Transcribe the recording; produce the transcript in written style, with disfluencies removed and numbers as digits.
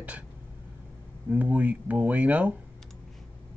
Muy bueno.